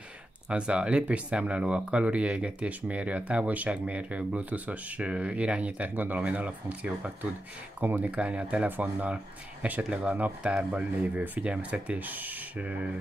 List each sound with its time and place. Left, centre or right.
0.5 s speech: right
8.6 s speech: right
12.0 s speech: right